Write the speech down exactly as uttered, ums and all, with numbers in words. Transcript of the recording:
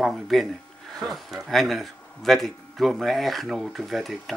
Kwam ik binnen. Ja. En dan werd ik door mijn echtgenote werd ik dan.